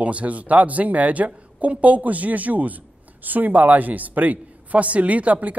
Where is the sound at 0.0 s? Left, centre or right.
Right.